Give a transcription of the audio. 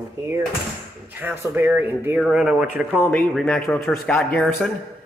Here in Casselberry and Deer Run, I want you to call me, RE/MAX Realtor Scott Garrison.